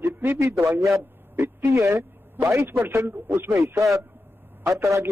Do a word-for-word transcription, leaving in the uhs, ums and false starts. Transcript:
जितनी भी दवाइयाँ बिकती हैं, बाईस परसेंट उसमें हिस्सा हर तरह की।